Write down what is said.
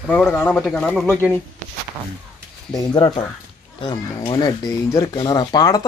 അപ്പോൾ ഇവിടെ കാണാൻ പറ്റും കിണറിനുള്ളിൽ നോക്കിയാണ്, ഡേഞ്ചർ കേട്ടോ മോനെ, ഡേഞ്ചർ കിണറാ. പാടത്തെ.